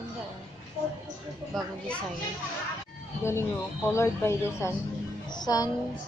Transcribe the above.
Ganda oh. Bagong design. Galing oh. Colored by the sun. Sun.